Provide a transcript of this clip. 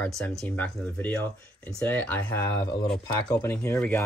Card 17 back into the video, and today I have a little pack opening here. We got